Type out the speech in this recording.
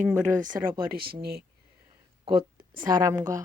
식물을 쓸어버리시니 곧 사람과.